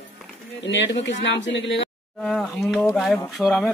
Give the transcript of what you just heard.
Net में किस नाम से निकलेगा? हम लोग आए बुकसौरा में।